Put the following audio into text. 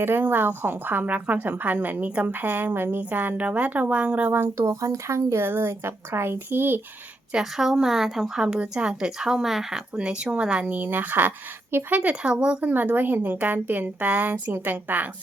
เรื่องราวของความรักความสัมพันธ์เหมือนมีกำแพง เหมือนมีการระแวดระวังระวังตัวค่อนข้างเยอะเลยกับใครที่จะเข้ามาทำความรู้จักหรือเข้ามาหาคุณในช่วงเวลานี้นะคะ มีไพ่ The Tower ขึ้นมาด้วยเห็นถึงการเปลี่ยนแปลงสิ่งต่างๆ